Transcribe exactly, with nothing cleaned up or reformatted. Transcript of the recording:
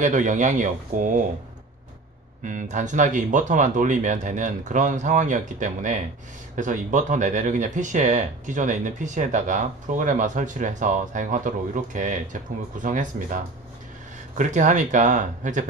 에도 영향이 없고 음, 단순하게 인버터만 돌리면 되는 그런 상황이었기 때문에, 그래서 인버터 네 대를 그냥 피씨에, 기존에 있는 피씨에다가 프로그래머 설치를 해서 사용하도록 이렇게 제품을 구성했습니다. 그렇게 하니까 현재.